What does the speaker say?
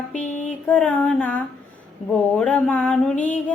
पीकरणा गोड मानुनी.